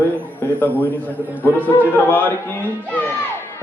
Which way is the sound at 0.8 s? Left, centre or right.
Left.